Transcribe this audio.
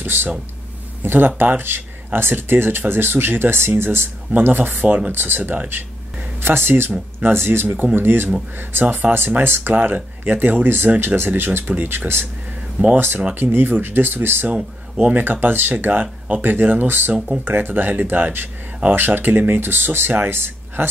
Destruição. Em toda parte, há a certeza de fazer surgir das cinzas uma nova forma de sociedade. Fascismo, nazismo e comunismo são a face mais clara e aterrorizante das religiões políticas. Mostram a que nível de destruição o homem é capaz de chegar ao perder a noção concreta da realidade, ao achar que elementos sociais,